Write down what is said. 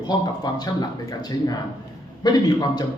ข้องกับฟังก์ชันหลักในการใช้งาน ไม่ได้มีความจำ